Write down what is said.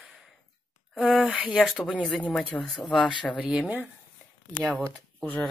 Я, чтобы не занимать ваше время, я вот уже